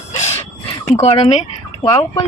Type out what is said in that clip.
গরমে ওয়াও।